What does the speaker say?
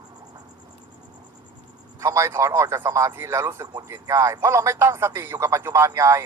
ทำไมถอนออกจากสมาธิแล้วรู้สึกหงุดหงิดง่าย เพราะเราไม่ตั้งสติอยู่กับปัจจุบันไง